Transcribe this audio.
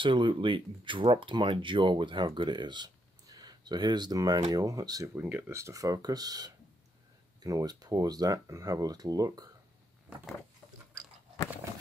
Absolutely dropped my jaw with how good it is. So here's the manual. Let's see if we can get this to focus. You can always pause that and have a little look.